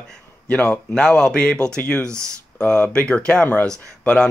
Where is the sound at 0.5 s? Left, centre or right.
Left.